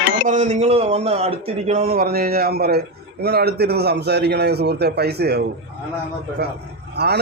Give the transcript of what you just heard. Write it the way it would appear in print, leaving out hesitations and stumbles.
ഞാൻ പറഞ്ഞു, നിങ്ങൾ വന്ന് അടുത്തിരിക്കണമെന്ന് പറഞ്ഞു കഴിഞ്ഞാൽ ഞാൻ പറയും, നിങ്ങൾ അടുത്തിരുന്ന് സംസാരിക്കണമെങ്കിൽ സുഹൃത്തെ പൈസയാവും. ആണാണോ പെണ്ണാണോ? ആണ്.